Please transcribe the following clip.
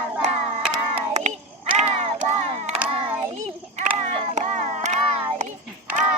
आई आबा आई आबा आई.